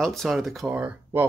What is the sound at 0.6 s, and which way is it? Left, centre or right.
Speech, right.